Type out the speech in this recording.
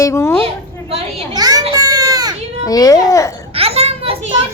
હું એ.